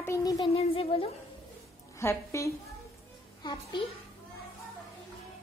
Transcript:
Independence day बोलो। Happy happy.